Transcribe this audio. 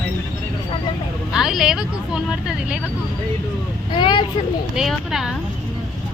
ఆగు, లేవకు, ఫోన్ పడుతుంది, లేవకు, లేవకురా.